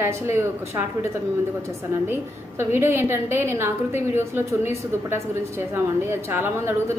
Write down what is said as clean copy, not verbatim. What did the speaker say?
Actually ఒక short వీడియోతో మీ ముందుకు వచ్చేస్తానండి. సో వీడియో ఏంటంటే, నేను ఆకృతి వీడియోస్లో చున్నీస్ దుపటాస్ గురించి చేసామండి. అది చాలామంది అడుగుతున్నారు.